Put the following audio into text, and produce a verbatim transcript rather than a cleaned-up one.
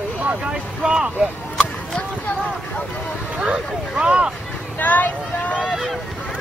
Come on, guys, drop. Drop. Nice, guys.